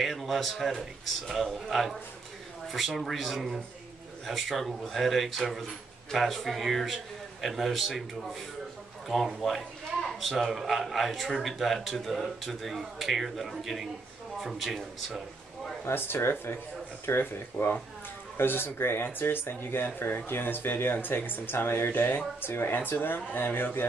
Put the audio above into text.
And less headaches. I, for some reason, have struggled with headaches over the past few years, and those seem to have gone away. So I attribute that to the care that I'm getting from Jen. So That's terrific. Terrific. Well, those are some great answers. Thank you again for doing this video and taking some time out of your day to answer them. And we hope you have